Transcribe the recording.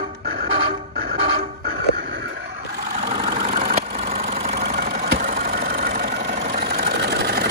(no speech)